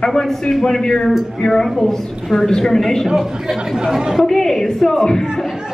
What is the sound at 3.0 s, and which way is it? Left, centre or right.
Speech, centre.